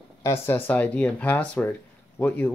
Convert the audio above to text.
SSID and password. What you